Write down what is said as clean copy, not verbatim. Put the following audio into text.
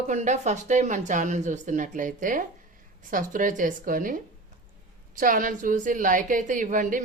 కాకుండా first time మన channel చూస్తున్నట్లయితే సబ్స్క్రైబ్ చేసుకొని ఛానల్ చూసి లైక్ అయితే ఇవ్వండి.